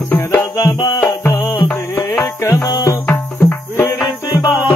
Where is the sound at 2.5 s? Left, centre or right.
Left.